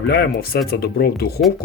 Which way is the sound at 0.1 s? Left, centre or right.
Left.